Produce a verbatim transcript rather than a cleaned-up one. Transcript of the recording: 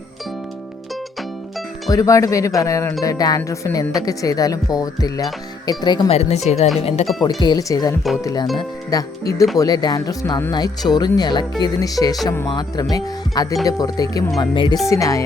ഒരുപാട് പേര് പറയാറുണ്ട് ഡാൻഡ്രഫിന് എന്തൊക്കെ ചെയ്താലും പോകത്തില്ല, എത്രയൊക്കെ മരുന്ന് ചെയ്താലും എന്തൊക്കെ പൊടിക്കൈകൾ ചെയ്താലും പോകത്തില്ല എന്ന്. ദാ ഇതുപോലെ ഡാൻഡ്രഫ് നന്നായി ചൊറിഞ്ഞിളക്കിയതിന് ശേഷം മാത്രമേ അതിന്റെ പുറത്തേക്ക് മെഡിസിനായ.